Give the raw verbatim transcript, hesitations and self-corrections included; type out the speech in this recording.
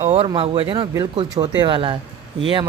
और माऊ है जो ना बिल्कुल छोटे वाला है ये।